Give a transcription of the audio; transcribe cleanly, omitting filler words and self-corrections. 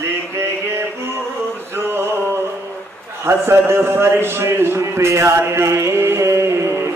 लेके ये बुग़्ज़ो हसद फर्श पे आते।